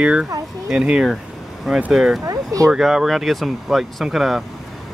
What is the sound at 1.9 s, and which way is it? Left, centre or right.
Speech, centre.